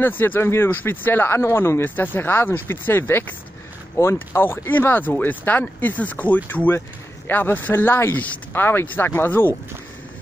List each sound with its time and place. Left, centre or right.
0.2 s speech: left